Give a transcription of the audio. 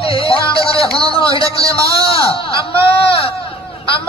ଖଣ୍ଡେ ଦୂରେ ହନୁମାନ ରହି ଡାକିଲେ, ମା। అమ్మా.